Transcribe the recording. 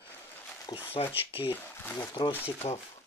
Кусачки для тросиков.